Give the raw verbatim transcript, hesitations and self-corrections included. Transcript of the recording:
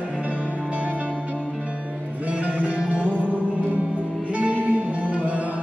ואמרו, אמרו.